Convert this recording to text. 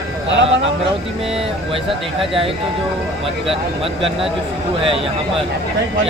अमरावती में वैसा देखा जाए तो जो मतगणना जो शुरू है यहाँ पर।